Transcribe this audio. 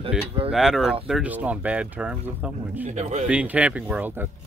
That or they're just on bad terms with them, which, you know, being Camping World, that.